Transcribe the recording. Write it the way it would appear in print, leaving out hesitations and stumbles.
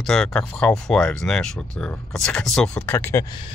Это как в Half-Life, знаешь, вот в конце концов, вот как я.